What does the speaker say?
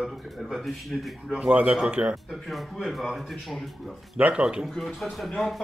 Donc elle va défiler des couleurs. Ouais, d'accord, ok. T'appuies un coup, elle va arrêter de changer de couleur. D'accord, ok. Donc très très bien.